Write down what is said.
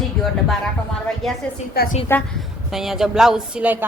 ગયો એટલે બહાર આટો મારવા ગયા છે સીવતા સીવતા. તો અહીંયા જો બ્લાઉઝ સિલાઈ.